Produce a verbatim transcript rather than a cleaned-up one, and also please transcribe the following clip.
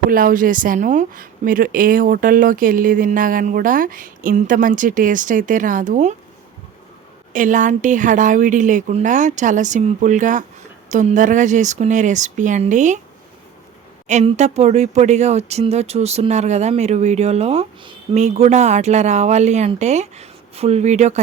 పులావ్ చేశాను. మీరు ఏ హోటల్లోకి వెళ్ళి తిన్నా కానీ కూడా ఇంత మంచి టేస్ట్ అయితే రాదు. ఎలాంటి హడావిడి లేకుండా చాలా సింపుల్గా తొందరగా చేసుకునే రెసిపీ అండి. ఎంత పొడి పొడిగా వచ్చిందో చూస్తున్నారు కదా మీరు వీడియోలో. మీకు కూడా అట్లా రావాలి అంటే ఫుల్ వీడియో.